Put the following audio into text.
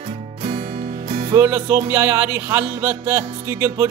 Føles som jeg er i helvete, styggen på.